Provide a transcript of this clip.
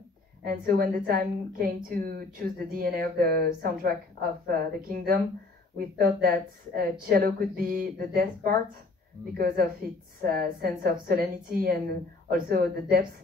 And so when the time came to choose the DNA of the soundtrack of the Kingdom, we thought that cello could be the death part because of its sense of solemnity and also the depth.